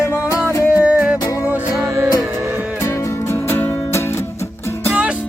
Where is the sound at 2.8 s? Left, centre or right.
Left.